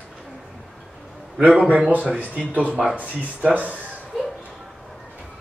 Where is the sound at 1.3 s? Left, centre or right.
Right.